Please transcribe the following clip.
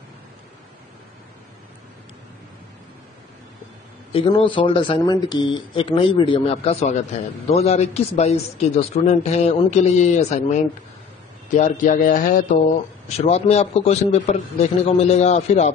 IGNOU solved assignment की एक नई वीडियो में आपका स्वागत है। 2021-22 के जो स्टूडेंट हैं उनके लिए ये असाइनमेंट तैयार किया गया है। तो शुरुआत में आपको क्वेश्चन पेपर देखने को मिलेगा, फिर आप।